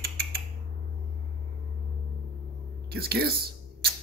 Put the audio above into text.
Kiss, kiss.